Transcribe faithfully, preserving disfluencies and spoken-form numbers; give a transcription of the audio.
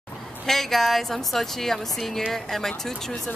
Hey guys, I'm Sochi, I'm a senior, and my two truths and